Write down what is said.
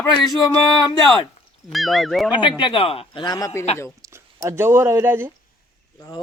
આપણે જઈશું આમાં અમદાવાદ. અમદાવાદ જવાનું. પટક ટકાવા. રામાપીરે જવું. આ જવું હે રવિરાજે?